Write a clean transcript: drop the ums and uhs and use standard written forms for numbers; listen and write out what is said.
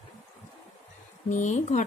নিয়ে ঘর।